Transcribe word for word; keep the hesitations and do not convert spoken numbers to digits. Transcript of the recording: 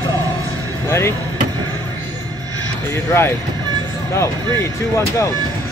Ready? And you drive. Go. Three, two, one, go.